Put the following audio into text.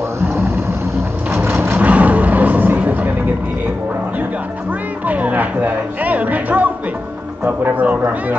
Just to see who's going to get the A board on it. You got 3 more. And then after that, I just do And the random. trophy. But whatever order I'm doing.